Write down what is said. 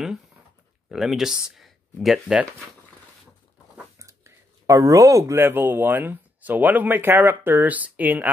Let me just get that. A rogue level 1. So one of my characters in